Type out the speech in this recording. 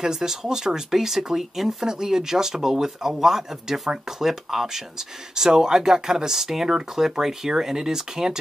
Because this holster is basically infinitely adjustable with a lot of different clip options. So I've got kind of a standard clip right here, and it is canted.